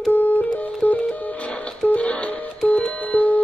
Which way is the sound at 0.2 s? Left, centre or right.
Left.